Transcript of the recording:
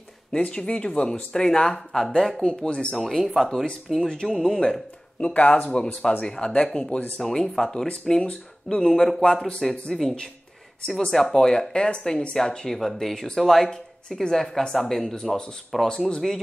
Neste vídeo vamos treinar a decomposição em fatores primos de um número. No caso, vamos fazer a decomposição em fatores primos do número 420. Se você apoia esta iniciativa, deixe o seu like. Se quiser ficar sabendo dos nossos próximos vídeos,